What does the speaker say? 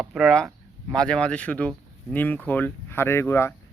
আপনারা মাঝে মাঝে শুধু নিমখোল, হাড়ের গুঁড়া।